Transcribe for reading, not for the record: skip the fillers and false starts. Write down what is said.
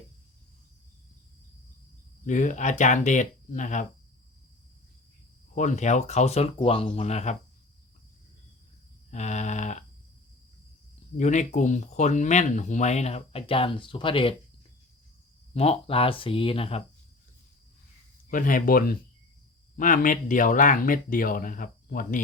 หรืออาจารย์เดชนะครับ คนแถวเขาสวนกวางนะครับ อยู่ในกลุ่มคนแม่นหวยนะครับ อาจารย์สุภเดช เมาะราศีนะครับ เพื่อนให้บน มาเม็ดเดียวล่างเม็ดเดียวนะครับงวดนี้